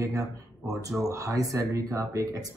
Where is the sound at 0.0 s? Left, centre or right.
Right.